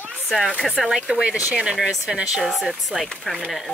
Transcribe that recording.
So, because I like the way the Shannon Rose finishes, it's like permanent.